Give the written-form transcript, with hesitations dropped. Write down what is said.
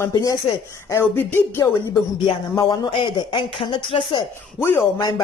Ɔmanpanyin sɛ obi bibia a w'ani bɛhu biara no, ma w'ano ɛyɛ dɛ ɛnka na kyerɛ sɛ woyɛ ɔman ba.